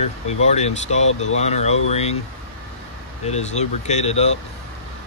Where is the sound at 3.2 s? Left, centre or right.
Centre.